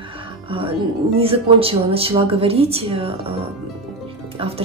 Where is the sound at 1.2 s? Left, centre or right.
Centre.